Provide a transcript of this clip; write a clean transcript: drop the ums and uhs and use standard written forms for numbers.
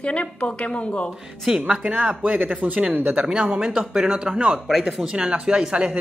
Pokémon Go. Sí, más que nada puede que te funcione en determinados momentos, pero en otros no. Por ahí te funciona en la ciudad y sales de